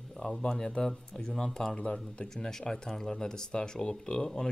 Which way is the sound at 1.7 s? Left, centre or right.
Left.